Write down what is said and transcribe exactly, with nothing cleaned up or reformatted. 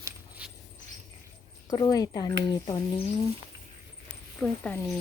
กล้วยตานีตอนนี้ กล้วยตานี